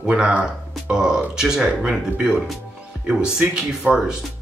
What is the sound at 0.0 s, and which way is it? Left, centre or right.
Speech, centre.